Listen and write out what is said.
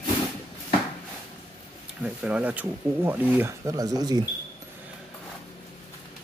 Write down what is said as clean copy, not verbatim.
Đấy, phải nói là chủ cũ họ đi rất là giữ gìn.